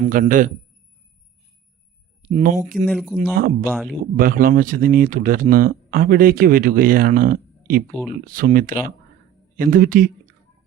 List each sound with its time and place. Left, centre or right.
0.0 s a man's voice: right
2.3 s a man's voice: right
2.8 s speech: centre
3.3 s speech: right
3.7 s speech: centre
4.2 s speech: right